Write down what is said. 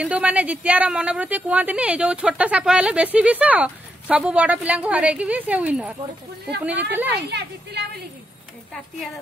କିନ୍ତୁ ମାନେ ଜିତିବାର ମନୋବୃତ୍ତି କୁହନ୍ତିନି, ଯୋଉ ଛୋଟ ସାପ ହେଲେ ବେଶୀ ବିଷ, ସବୁ ବଡ ପିଲାଙ୍କୁ ହରେଇକି ବି ସେ ୱିନର। ପୁପୁନି ଜିତିଲା।